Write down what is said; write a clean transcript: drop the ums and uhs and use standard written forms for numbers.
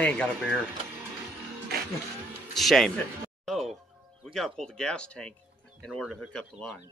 I ain't got a beer. Shame. Oh, we got to pull the gas tank in order to hook up the line.